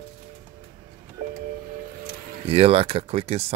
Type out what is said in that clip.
You hear like a clicking sound.